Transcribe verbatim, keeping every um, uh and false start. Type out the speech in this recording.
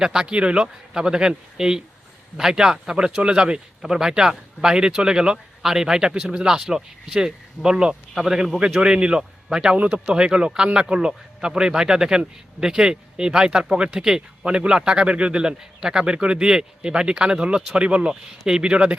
তাকিয়ে রইলো। তারপর দেখেন এই ভাইটা তারপরে চলে যাবে, তারপর ভাইটা বাইরে চলে গেল, আর এই ভাইটা পিছনে পিছনে আসলো, এসে বলল, তারপর দেখেন বুকে জড়িয়ে নিল। ভাইটা অনুতপ্ত হয়ে গেল, কান্না করলো। তারপরে এই ভাইটা দেখেন দেখে এই ভাই তার পকেট থেকে অনেকগুলো টাকা বের করে দিলেন। টাকা বের করে দিয়ে এই ভাইটি কানে ধরলো, ছড়ি বললো। এই ভিডিওটা দেখে।